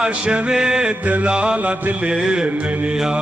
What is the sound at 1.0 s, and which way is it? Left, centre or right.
Mantra, right.